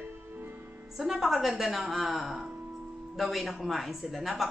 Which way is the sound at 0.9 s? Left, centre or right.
Centre.